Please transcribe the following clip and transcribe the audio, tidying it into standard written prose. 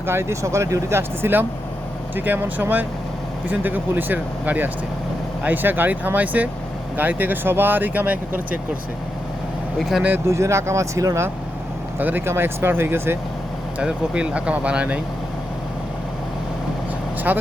গাড়ি দিয়ে সকালে ডিউটিতে আসতেছিলাম, ঠিক এমন সময় পিছন থেকে পুলিশের গাড়ি আসছে। আইসা গাড়ি থামাইছে, গাড়ি থেকে সবার ইকামা এক এক করে চেক করছে। ওইখানে দুজনের আকামা ছিল না, তাদের ইকামা এক্সপায়ার হয়ে গেছে, তাদের কপিল আকামা বানায় নাই। সাথে।